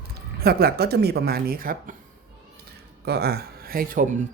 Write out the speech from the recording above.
หลักๆก็จะมีประมาณนี้ครับ ก็ให้ชม